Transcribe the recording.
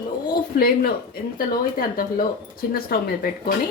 లో ఫ్లేమ్లో, ఎంత లో అయితే అంత లో, చిన్న స్టవ్ మీద పెట్టుకొని.